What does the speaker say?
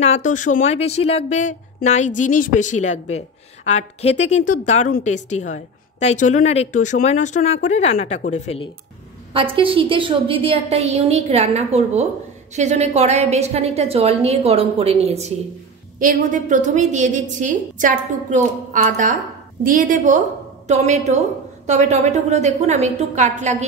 না তো সময় বেশি লাগবে, নাই জিনিস বেশি লাগবে, আর খেতে কিন্তু দারুণ টেস্টি হয়। তাই চলুন আর একটু সময় নষ্ট না করে রান্নাটা করে ফেলি। আজকে শীতের সবজি দিয়ে একটা ইউনিক রান্না করব, সেজন্য কড়াইয়ে বেশ খানিকটা জল নিয়ে গরম করে নিয়েছি। এর মধ্যে প্রথমেই দিয়ে দিচ্ছি 4 টুকরো আদা, দিয়ে দেব টমেটো। তবে টমেটোগুলো দেখুন আমি একটু কাট লাগিয়ে